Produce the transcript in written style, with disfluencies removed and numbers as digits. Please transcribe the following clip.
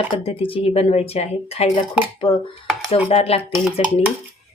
पद्धतीची ही बनवायची आहे. खायला खूप चवदार लागते ही चटणी.